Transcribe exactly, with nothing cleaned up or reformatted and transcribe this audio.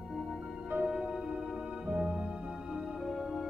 (no speech)